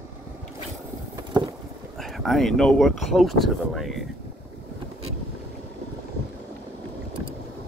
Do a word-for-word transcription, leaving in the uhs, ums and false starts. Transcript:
I ain't nowhere close to the land.